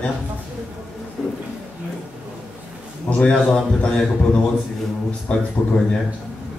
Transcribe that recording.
Może ja zadam pytanie jako pełnomocnik, żebym mógł spać spokojnie.